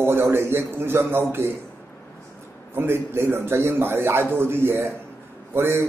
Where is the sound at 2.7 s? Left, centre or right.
Right.